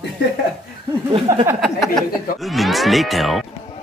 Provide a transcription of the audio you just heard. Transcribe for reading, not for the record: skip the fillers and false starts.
Moments later.